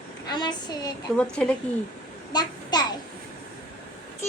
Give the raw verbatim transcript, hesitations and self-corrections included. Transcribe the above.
আমার ছেলেটা। তোমার ছেলে কি? ডাক্তার।